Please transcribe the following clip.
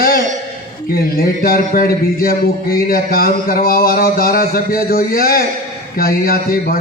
કે letter pad બીજે મૂકીને કામ કરવા વાળો ધારાસભ્ય જોઈએ કે અહીંયાથી?